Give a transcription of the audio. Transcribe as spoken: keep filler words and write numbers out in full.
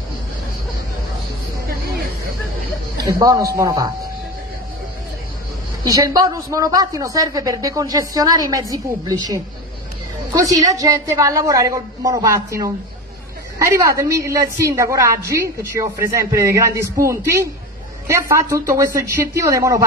Il bonus monopattino. Dice, il bonus monopattino serve per decongestionare i mezzi pubblici, così la gente va a lavorare col monopattino. È arrivato il, il sindaco Raggi, che ci offre sempre dei grandi spunti, e ha fatto tutto questo incentivo dei monopattini.